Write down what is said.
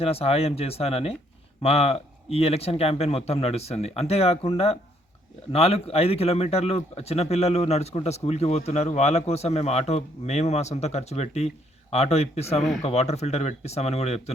సహాయం చేస్తానని మా ఈ ఎలక్షన్ క్యాంపెయిన్ మొత్తం నడుస్తుంది. అంతేకాకుండా 4-5 కిలోమీటర్లు చిన్నపిల్లలు నడుచుకుంటూ స్కూల్కి పోతున్నారు. వాళ్ళ కోసం మేము మా సొంత ఖర్చు పెట్టి ఆటో ఇప్పిస్తాము, ఒక వాటర్ ఫిల్టర్ పెట్టిస్తామని కూడా చెప్తున్నాం.